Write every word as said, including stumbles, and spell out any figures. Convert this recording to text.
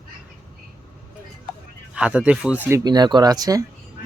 হাতাতে full sleeve inner করা আছে।